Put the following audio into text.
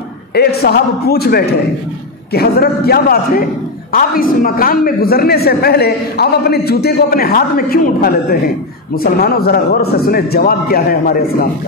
एक साहब पूछ बैठे कि हजरत क्या बात है, आप इस मकान में गुजरने से पहले आप अपने जूते को अपने हाथ में क्यों उठा लेते हैं? मुसलमानों जरा गौर से सुने, जवाब क्या है हमारे इस्लाम का।